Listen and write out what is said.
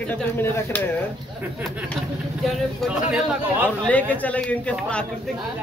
डब्बे में रख रहे हैं और लेके चलेंगे इनके प्राकृतिक।